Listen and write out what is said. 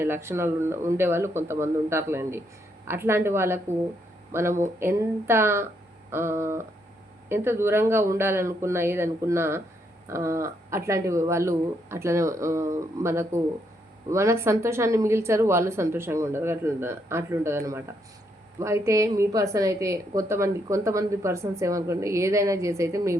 లక్షణాలు ఉండేవాళ్ళు కొంతమంది ఉంటారులేండి. అట్లాంటి వాళ్ళకు మనము ఎంత దూరంగా ఉండాలనుకున్నా, ఏదనుకున్నా అట్లాంటి వాళ్ళు అట్లనే మనకు సంతోషాన్ని మిగిల్చారు, వాళ్ళు సంతోషంగా ఉండరు. అట్లుంటుంది అనమాట. అయితే మీ పర్సన్ అయితే కొంతమంది పర్సన్స్ ఏమనుకుంటే ఏదైనా చేసి అయితే మీ.